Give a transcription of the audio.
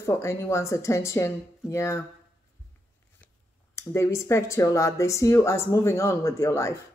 For anyone's attention. Yeah. They respect you a lot. They see you as moving on with your life.